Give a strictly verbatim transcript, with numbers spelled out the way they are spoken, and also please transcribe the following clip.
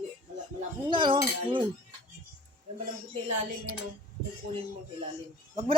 Mal- Malambot Ano, ano? Hmm. May malambot na ilalim, yan oh. Kukunin mo sa ilalim. Wag mo.